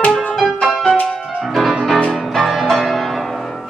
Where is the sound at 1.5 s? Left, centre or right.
Centre.